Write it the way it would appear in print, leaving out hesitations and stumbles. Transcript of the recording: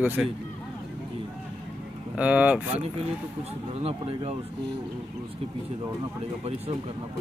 से। जी। पाने के लिए तो कुछ लड़ना पड़ेगा, उसको उसके पीछे दौड़ना पड़ेगा, परिश्रम करना पड़ेगा।